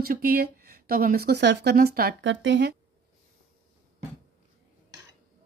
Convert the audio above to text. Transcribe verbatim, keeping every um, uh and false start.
चुकी है। तो अब हम इसको सर्व करना स्टार्ट करते हैं।